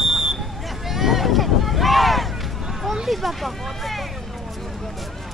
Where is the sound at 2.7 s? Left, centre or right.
Centre.